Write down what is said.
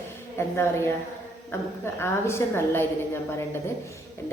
എന്താ പറയുക, നമുക്ക് ആവശ്യം എന്നല്ല ഇതിനെ ഞാൻ പറയേണ്ടത്. എന്റെ